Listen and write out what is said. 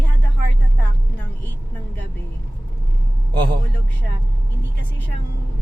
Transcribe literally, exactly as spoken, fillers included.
He had a heart attack ng eight ng gabi. Oho. Nahulog siya. Hindi kasi siyang